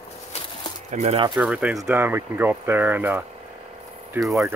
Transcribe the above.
And then after everything's done, we can go up there and do like